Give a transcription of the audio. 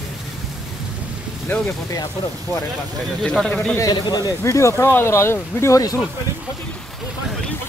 लोगे फोटो यहाँ पर फोर है पास। वीडियो खड़ा हो, वीडियो हो रही शुरू।